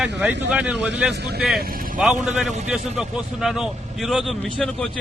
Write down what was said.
రైతుగా నేను వదిలేసుకుంటే బాగుండదనే ఉద్దేశంతో కోస్తున్నాను. ఈ రోజు మిషన్ కు వచ్చి.